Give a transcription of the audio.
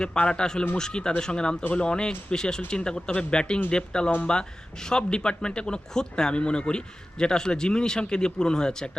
পারাটা আসলে মুশকিল, তাদের সঙ্গে নামতে হলে অনেক বেশি আসলে চিন্তা করতে হবে। ব্যাটিং ডেপটা লম্বা, সব ডিপার্টমেন্টে কোনো খুঁত নাই আমি মনে করি, যেটা আসলে জিমি নিশামকে দিয়ে পূরণ হয়ে যাচ্ছে। একটা।